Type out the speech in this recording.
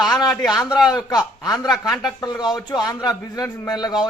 ఆనాటి ఆంధ్ర యొక్క ఆంధ్ర కాంట్రాక్టర్లు కావచ్చు, ఆంధ్ర బిజినెస్ మెన్లు కావచ్చు.